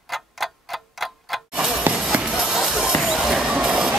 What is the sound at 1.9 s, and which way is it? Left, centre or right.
Music, right.